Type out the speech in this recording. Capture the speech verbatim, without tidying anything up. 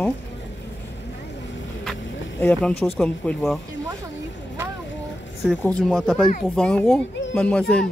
Et il y a plein de choses comme vous pouvez le voir. Et moi j'en ai eu pour vingt euros. C'est les courses du mois. T'as pas eu pour vingt euros, mademoiselle?